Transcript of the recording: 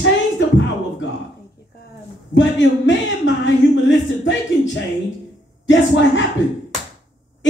Change the power of God. Thank you, God. But if man mind, humanistic thinking change, guess what happened?